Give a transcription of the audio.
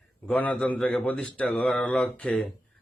গণতন্ত্রকে প্রতিষ্ঠা করার লক্ষ্যে।